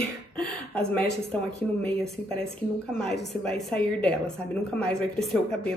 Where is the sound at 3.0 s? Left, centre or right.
Centre.